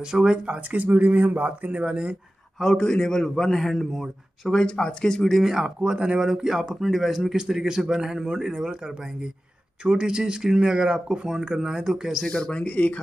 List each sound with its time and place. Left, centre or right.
0.0 s a man's voice: centre
0.6 s speech: right
2.6 s a man's voice: centre
4.5 s a man's voice: centre
5.4 s a man's voice: centre
5.8 s a man's voice: centre
12.3 s speech: centre